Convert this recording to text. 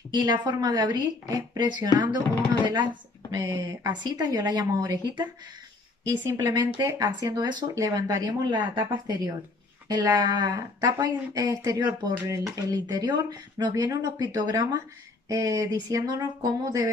Y la forma de abrir es presionando una de las asitas, yo la llamo orejitas, y simplemente haciendo eso levantaríamos la tapa exterior. En la tapa exterior por el interior nos vienen unos pictogramas diciéndonos cómo